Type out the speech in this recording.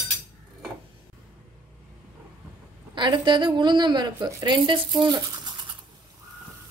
அடுத்தது உளுந்தம்பருப்பு 2 ஸ்பூனு.